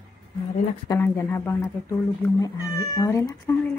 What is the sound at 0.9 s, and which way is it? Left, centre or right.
Speech, centre.